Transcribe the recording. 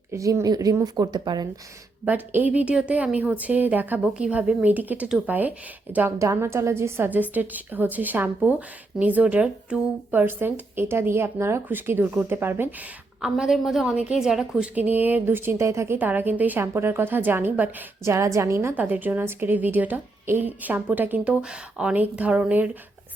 Remove করতে পারেন। But এই ভিডিওতে আমি হচ্ছে দেখাবো কিভাবে মেডিকেটেড উপায়ে ডার্মাটোলজিস্ট সাজেস্টেড হচ্ছে শ্যাম্পু নিজোডার 2%, এটা দিয়ে আপনারা খুশকি দূর করতে পারবেন। আমাদের মধ্যে অনেকেই যারা খুশকি নিয়ে দুশ্চিন্তায় থাকি তারা কিন্তু এই শ্যাম্পুটার কথা জানি, বাট যারা জানি না তাদের জন্য আজকের এই ভিডিওটা। এই শ্যাম্পুটা কিন্তু অনেক ধরনের